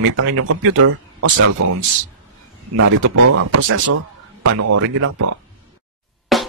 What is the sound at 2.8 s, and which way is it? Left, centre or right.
Speech, right.